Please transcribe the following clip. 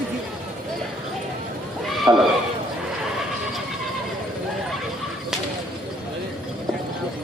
Hello.